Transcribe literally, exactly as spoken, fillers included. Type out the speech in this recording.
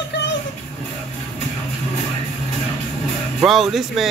Bro, this man.